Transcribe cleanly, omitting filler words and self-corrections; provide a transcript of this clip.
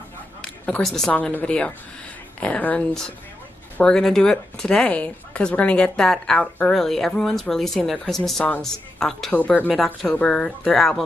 A Christmas song in a video. And we're gonna do it today because we're gonna get that out early. Everyone's releasing their Christmas songs October, mid-October, their album.